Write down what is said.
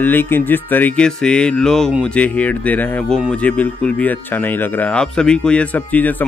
लेकिन जिस तरीके से लोग मुझे हेट दे रहे हैं वो मुझे बिल्कुल भी अच्छा नहीं लग रहा है। आप सभी को ये सब चीज़ें।